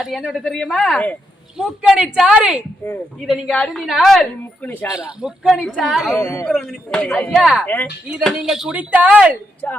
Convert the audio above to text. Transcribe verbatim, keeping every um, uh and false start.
அது என்னோட தெரியுமா? முக்கணி சாறு. இத நீங்க அருந்தினால் முக்குனி சாரா? முக்கணி சாறு ஐயா, இத நீங்க குடித்தால்.